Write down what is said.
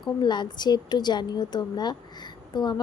কীরকম লাগছে একটু জানিও তোমরা। তো আমার।